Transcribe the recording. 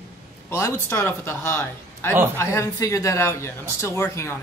Well, I would start off with a high. I haven't figured that out yet. I'm still working on it.